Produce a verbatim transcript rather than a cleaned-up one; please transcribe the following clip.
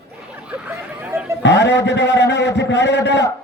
ఆరో జత వారు అన్న వచ్చి కాడి కట్టాల.